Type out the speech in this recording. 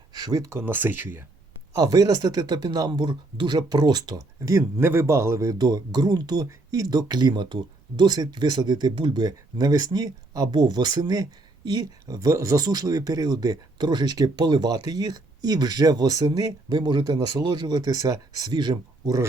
Швидко насичує. А виростити топінамбур дуже просто. Він невибагливий до ґрунту і до клімату. Досить висадити бульби навесні або восени і в засушливі періоди трошечки поливати їх, і вже восени ви можете насолоджуватися свіжим урожаєм.